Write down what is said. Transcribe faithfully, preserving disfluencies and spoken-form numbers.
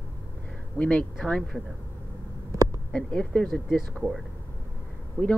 We make time for them. And if there's a discord, we don't.